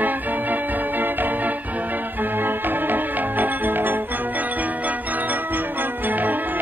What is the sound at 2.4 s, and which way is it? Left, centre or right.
Music, right.